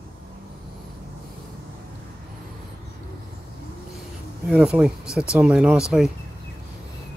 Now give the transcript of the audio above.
Beautifully, sits on there nicely.